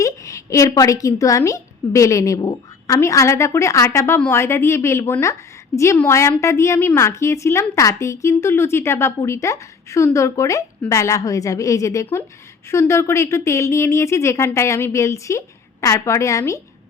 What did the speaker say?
এরপরে কিন্তু আমি বেলে নেব। আমি আলাদা করে আটা বা ময়দা দিয়ে বেলবো না, যে ময়ামটা দিয়ে আমি মাখিয়েছিলাম তাতেই কিন্তু লুচিটা বা পুরিটা সুন্দর করে বেলা হয়ে যাবে। এই যে দেখুন, সুন্দর করে একটু তেল নিয়ে নিয়েছি যেখানটায় আমি বেলছি। তারপরে আমি